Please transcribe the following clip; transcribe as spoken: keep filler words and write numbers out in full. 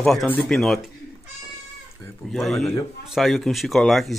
Voltando de Pinote. E aí saiu aqui um chocolate.